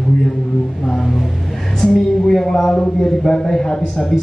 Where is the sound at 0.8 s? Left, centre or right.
Centre.